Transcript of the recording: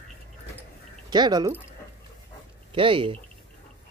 क्या है डालू, क्या है ये?